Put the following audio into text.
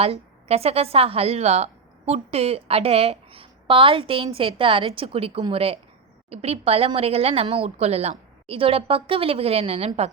கசகசா ஹல்வா, புட்டு, அடை, பால் தேன் சேர்த்து அரைச்சி குடிக்கும் முறை, இப்படி பல முறைகளில் நம்ம உட்கொள்ளலாம். இதோட பக்க விளைவுகள் என்னென்னு பார்க்கலாம்.